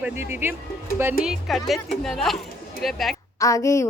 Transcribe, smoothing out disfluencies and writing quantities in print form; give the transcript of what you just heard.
ಬಂದಿದ್ದೀವಿ. ಬನ್ನಿ, ಕಡಲೆ ತಿನ್ನೋಣ. ಇರೇ ಬ್ಯಾಕ್. ಹಾಗೆ.